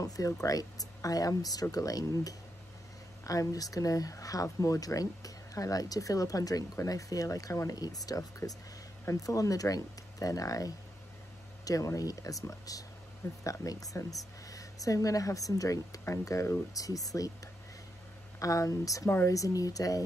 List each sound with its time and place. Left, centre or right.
0.0 s speech: left
18.4 s speech: left